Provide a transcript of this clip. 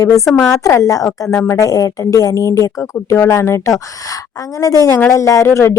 മാത്രമല്ല, ഒക്കെ നമ്മുടെ ഏട്ടന്റെ അനിയന്റെയൊക്കെ കുട്ടികളാണ് കേട്ടോ. അങ്ങനെ ദേ ഞങ്ങളെല്ലാവരും റെഡി.